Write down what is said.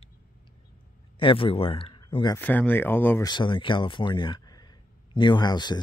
Everywhere. We've got family all over Southern California. New houses.